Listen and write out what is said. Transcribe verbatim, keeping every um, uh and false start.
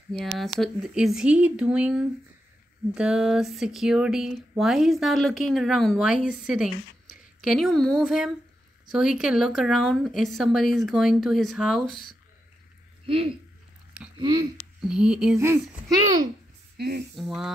Yeah, so th- is he doing the security? Why he's not looking around? Why he's sitting? Can you move him so he can look around if somebody is going to his house? He is. Wow.